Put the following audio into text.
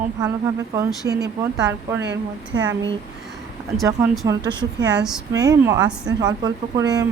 ভালোভাবে কষিয়ে নেব। তারপর এর মধ্যে আমি যখন ঝোলটা শুকিয়ে আসবে আস্তে অল্প অল্প করে।